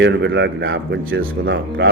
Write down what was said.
దేవుని బిడ్డలా జ్ఞాపకం చేసుకుందాం.